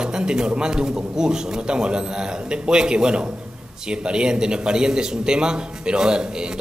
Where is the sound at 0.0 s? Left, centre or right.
Centre.